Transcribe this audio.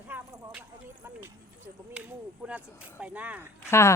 ถ้าเมื่อพอว่าไอ้นี่มันจะบ่มีหมู่ผู้นั้นสิไปหน้า ค่ะ